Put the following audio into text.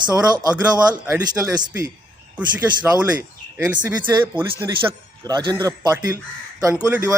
Saurabh Agarwal, additional SP Krushikesh Rawale, LCBचे police निरीक्षक Rajendra Patil, Kankavli DY.